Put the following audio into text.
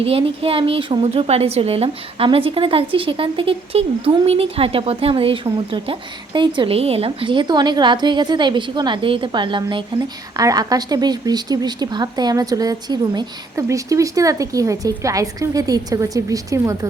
বিরিয়ানি খেয়ে আমি এই সমুদ্র পাড়ে চলে এলাম। আমরা যেখানে থাকছি সেখান থেকে ঠিক 2 মিনিট হাঁটা পথে আমাদের এই সমুদ্রটা, তাই চলেই এলাম। যেহেতু অনেক রাত হয়ে গেছে তাই বেশিক্ষণ আড্ডা দিতে পারলাম না এখানে। আর আকাশটা বেশ বৃষ্টি বৃষ্টি ভাব, তাই আমরা চলে যাচ্ছি রুমে। তো বৃষ্টি বৃষ্টি তাতে কী হয়েছে, একটু আইসক্রিম খেতে ইচ্ছে করছে বৃষ্টির মধ্যে।